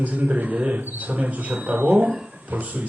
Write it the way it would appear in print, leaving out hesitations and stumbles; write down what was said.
중생들에게 전해주셨다고 볼 수